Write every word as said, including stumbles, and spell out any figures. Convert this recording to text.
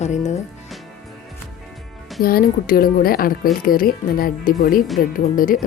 പറയുന്നത്. ഞാനും കുട്ടികളും കൂടെ അടുക്കളയിൽ കയറി നല്ല അടിപൊളി ബ്രെഡ് കൊണ്ടൊരു.